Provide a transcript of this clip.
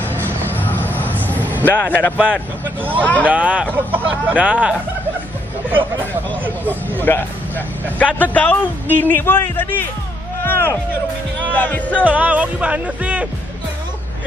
Dah, tak dapat. Dah. Dah. Dah. Kata kau gini boy tadi. Ah. Tak bisa lah, kau gimana sih?